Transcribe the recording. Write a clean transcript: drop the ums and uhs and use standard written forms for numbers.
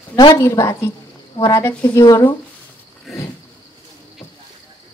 नवनिर्वाचित वडाध्यक्षज्यूहरू।